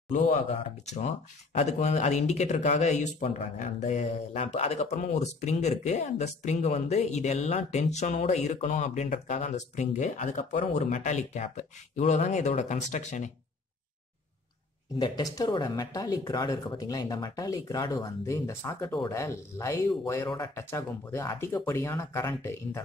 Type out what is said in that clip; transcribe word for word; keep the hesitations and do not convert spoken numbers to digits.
Glow ஆக ஆரம்பிச்சிரும். அதுக்கு வந்து அது இண்டிகேட்டருக்காக யூஸ் பண்ணுறாங்க அந்த லேம்ப். அதுக்கப்புறமா ஒரு ஸ்ப்ரிங் இருக்குது. அந்த ஸ்ப்ரிங்கு வந்து இதெல்லாம் டென்ஷனோட இருக்கணும் அப்படின்றதுக்காக அந்த ஸ்ப்ரிங்கு. அதுக்கப்புறம் ஒரு மெட்டாலிக் கேப்பு. இவ்வளோதாங்க இதோட கன்ஸ்ட்ரக்ஷனு. இந்த டெஸ்டரோட மெட்டாலிக் ராடு இருக்குது பார்த்தீங்களா, இந்த மெட்டாலிக் ராடு வந்து இந்த சாக்கெட்டோட லைவ் ஒயரோட டச் ஆகும்போது அதிகப்படியான கரண்ட்டு இந்த